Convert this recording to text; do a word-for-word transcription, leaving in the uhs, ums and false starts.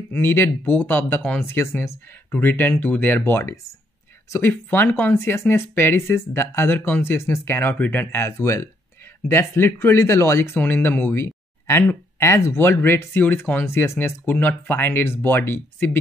Needed both of the consciousness to return to their bodies. So if one consciousness perishes, the other consciousness cannot return as well. That's literally the logic shown in the movie. And as World Red Shiori's consciousness could not find its body, she